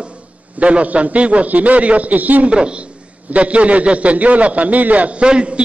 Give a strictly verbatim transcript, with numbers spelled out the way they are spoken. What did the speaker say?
De los antiguos cimerios y cimbros, de quienes descendió la familia céltica.